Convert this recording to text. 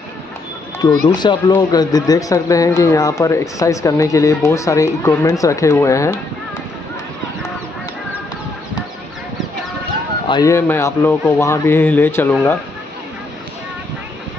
तो दूर से आप लोग देख सकते हैं कि यहाँ पर एक्सरसाइज करने के लिए बहुत सारे इक्विपमेंट्स रखे हुए हैं। आइए मैं आप लोगों को वहाँ भी ले चलूँगा।